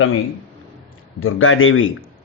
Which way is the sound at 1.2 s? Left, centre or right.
Left.